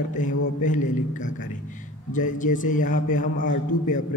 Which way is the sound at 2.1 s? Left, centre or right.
Left.